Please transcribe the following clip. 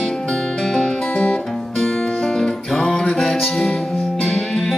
Every corner that you.